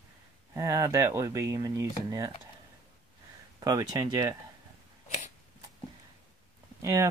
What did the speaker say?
I doubt we'll be even using it. Probably change that. Yeah,